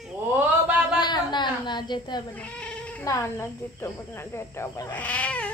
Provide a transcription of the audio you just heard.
ও বাবা, না না না, যেতে হবে না, না না, যেতে হবে না, যেতে হবে না।